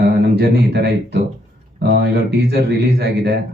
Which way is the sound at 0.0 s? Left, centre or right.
Right.